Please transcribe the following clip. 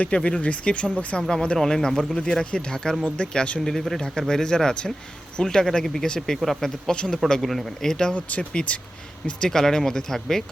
একটা video description বক্সে আমরা আমাদের অনলাইন নাম্বারগুলো দিয়ে রাখি। ঢাকার মধ্যে cash on delivery, ঢাকার বাইরে যারা আছেন ফুল টাকাটাকে বিকাশে পে করে আপনাদের পছন্দের প্রোডাক্টগুলো নেবেন। এটা হচ্ছে পিচ মিষ্টি কালারের মধ্যে থাকবে।